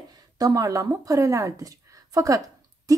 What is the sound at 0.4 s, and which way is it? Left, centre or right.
A woman's voice, right.